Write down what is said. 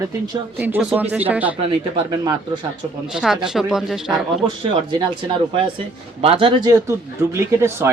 300। 350 টাকা। আপনারা নিতে পারবেন মাত্র 750 টাকা করে। আর 750 টাকা করে। অবশ্যই অরিজিনাল চেনার উপায় আছে। বাজারে যেহেতু ডুপ্লিকেটের।